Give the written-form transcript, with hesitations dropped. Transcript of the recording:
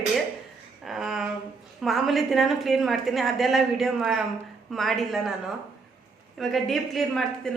ಮಾಮೂಲಿ ದಿನಾನೂ ಕ್ಲೀನ್ ಮಾಡ್ತೀನಿ, ಅದೆಲ್ಲ ವೀಡಿಯೋ ಮಾಡಿಲ್ಲ ನಾನು. ಇವಾಗ ಡೀಪ್ ಕ್ಲೀನ್ ಮಾಡ್ತಿದ್ದೀನಿ.